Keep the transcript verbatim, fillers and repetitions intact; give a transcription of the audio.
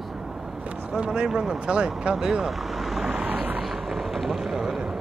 Spelled my name wrong on telly. Can't do that. I'm lost already.